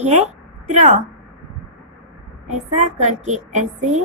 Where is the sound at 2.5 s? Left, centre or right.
Right.